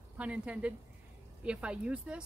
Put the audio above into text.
pun intended, if I use this.